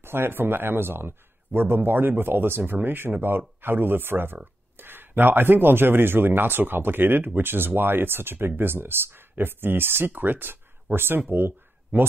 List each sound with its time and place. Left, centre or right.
0.0 s speech: right